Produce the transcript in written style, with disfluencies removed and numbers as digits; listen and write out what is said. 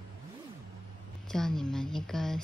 教你们一个。